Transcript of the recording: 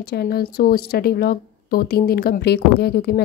Channel. So study vlog 2-3 दिन का break हो गया क्योंकि मैं।